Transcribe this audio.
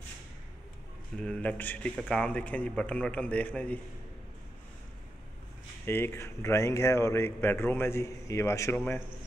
Electricity का काम देखें जी, बटन वटन देख लें जी। एक ड्राइंग है और एक बेडरूम है जी, ये वाशरूम है।